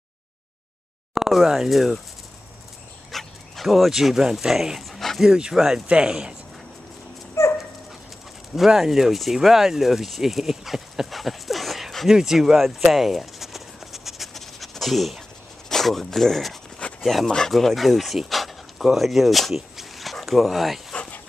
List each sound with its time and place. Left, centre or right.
1.1 s speech: centre
3.1 s speech: centre
5.2 s speech: centre
7.4 s dog: left
8.5 s speech: centre
12.5 s a sound: centre
15.7 s speech: centre